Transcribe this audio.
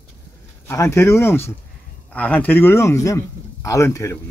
Akan teri görüyor musun? Akan teri görüyor musunuz değil mi? Alın teri bunlar.